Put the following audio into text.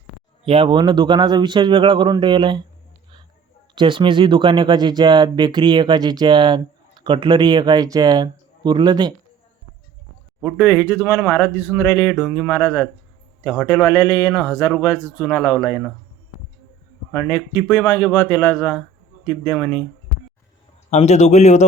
या भाऊनं दुकानाचा विषयच वेगळा करून ठेवला आहे. चष्मेची दुकान एकाच याच्यात, बेकरी एकाच याच्यात, कटलरी एका याच्यात, पुरलं ते. कुठे हे जे तुम्हाला महाराज दिसून राहिले, हे ढोंगी महाराज आहेत. त्या हॉटेलवाल्याला येणं 1000 रुपयाचा चुना लावला येणं आणि एक टिपही मागे बा तेलाचा टिप दे म्हणे. आमच्या दोघीले होता.